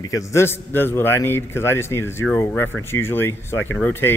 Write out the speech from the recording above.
Because this does what I need, because I just need a zero reference usually, so I can rotate.